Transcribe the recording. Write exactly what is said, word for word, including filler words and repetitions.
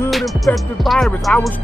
Hood infected virus. I was.